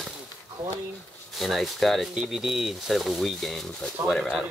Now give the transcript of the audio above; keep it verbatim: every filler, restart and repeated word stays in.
And I got a D V D instead of a Wii game, but whatever, I don't